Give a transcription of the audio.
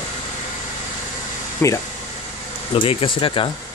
Mira, lo que hay que hacer acá.